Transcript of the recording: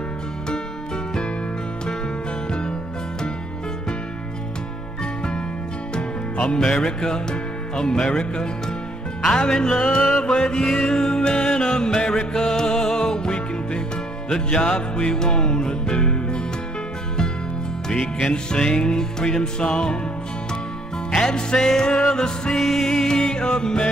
America, America, I'm in love with you. In America, we can pick the jobs we want to do. We can sing freedom songs and sail the sea. America.